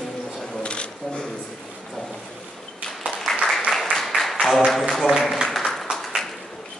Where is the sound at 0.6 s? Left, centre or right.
Left.